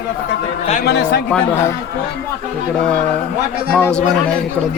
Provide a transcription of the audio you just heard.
काय म्हणाय सांग. पांडू आहे इकडं, मावस बहीण आहे इकडं.